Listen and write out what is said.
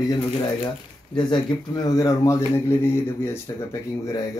Design वगैरह आएगा। जैसा गिफ्ट में वगैरह रुमाल देने के लिए भी ये देखो इस टाइप का पैकिंग वगैरह आएगा।